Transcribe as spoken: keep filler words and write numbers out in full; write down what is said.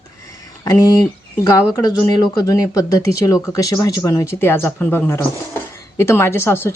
आणि गावाकडं जुने लोक, जुने पद्धतीचे लोक कसे भाजी बनवायची ते आज आपण बघणार आहोत. इथं माझ्या सासू.